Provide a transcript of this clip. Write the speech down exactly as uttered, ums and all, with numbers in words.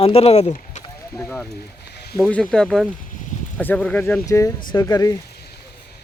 अंदर लगा दो. बेकार है. बघू शकतो आपण, अशा प्रकारचे आमचे सहकारी.